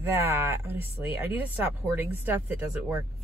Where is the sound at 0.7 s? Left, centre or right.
Left.